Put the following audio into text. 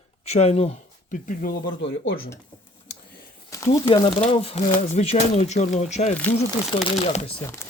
Чайну підпільну лабораторію. Отже, тут я набрав звичайного чорного чаю дуже пристойної якості.